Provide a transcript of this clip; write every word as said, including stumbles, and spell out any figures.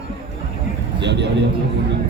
เดี๋ยวเดี๋ยวเดี๋ยวเดี๋ยว